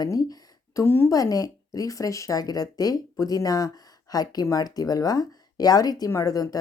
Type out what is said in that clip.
ಬನ್ನಿ, ತುಂಬಾ ರಿಫ್ರೆಶ್ ಆಗಿರುತ್ತೆ. ಪುದೀನ ಹಾಕಿ ಮಾಡ್ತೀವಲ್ವ, ಯಾವ ರೀತಿ ಮಾಡೋದು ಅಂತ.